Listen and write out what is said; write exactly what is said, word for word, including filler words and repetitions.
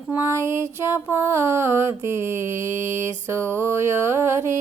माईच्या पती सोयरी.